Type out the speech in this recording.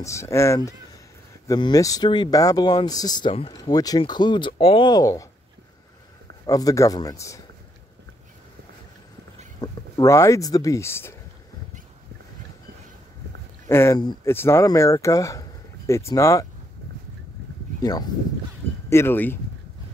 And the mystery Babylon system, which includes all of the governments, rides the beast. And it's not America. It's not, Italy.